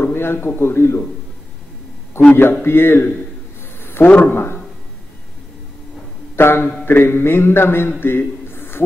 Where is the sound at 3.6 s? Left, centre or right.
Left.